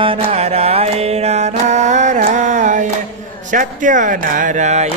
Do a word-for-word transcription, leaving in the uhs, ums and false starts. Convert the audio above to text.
Narayan Narayan Satya Narayan.